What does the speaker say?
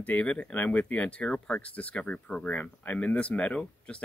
David, and I'm with the Ontario Parks Discovery Program. I'm in this meadow just